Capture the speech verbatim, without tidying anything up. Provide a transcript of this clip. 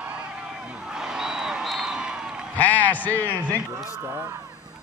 Pass is in. Get a stop.